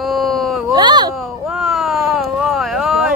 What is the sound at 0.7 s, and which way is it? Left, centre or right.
Speech, centre.